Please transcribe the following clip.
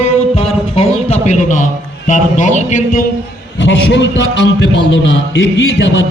তার ফলটা পেল না, তার দল কিন্তু ফসলটা আনতে পারল না এগিয়ে যাবার।